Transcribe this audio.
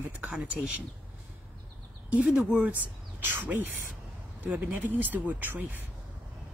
Connotation. Even the words treif, the Rebbe never used the word treif.